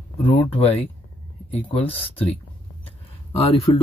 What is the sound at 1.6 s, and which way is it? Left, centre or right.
Speech, left.